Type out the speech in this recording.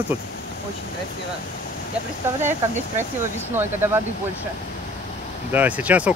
Тут? Очень красиво. Я представляю, как здесь красиво весной, когда воды больше. Да, сейчас.